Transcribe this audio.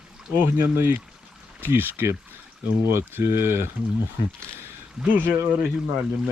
Огняної кішки. От, дуже оригінальні.